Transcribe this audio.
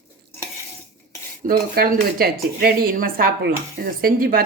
இதோ கலந்து வச்சாச்சு, ரெடி. இனிமேல் சாப்பிட்லாம். இதை செஞ்சு பார்த்து.